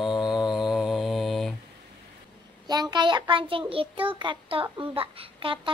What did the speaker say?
Yang kayak pancing itu kata